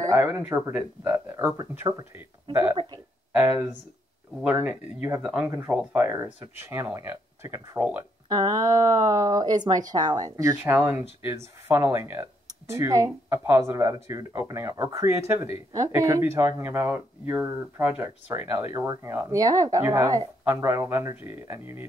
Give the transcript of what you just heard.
I would interpret that as learning. You have the uncontrolled fire, so channeling it to control it. Oh, is my challenge. Your challenge is funneling it to a positive attitude, opening up, or creativity. Okay. It could be talking about your projects right now that you're working on. Yeah, I've got a lot. You have unbridled energy, and you need